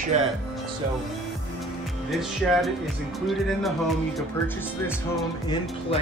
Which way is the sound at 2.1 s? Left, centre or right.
Centre.